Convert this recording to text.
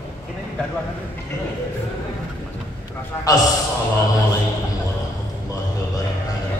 Assalamualaikum warahmatullahi wabarakatuh.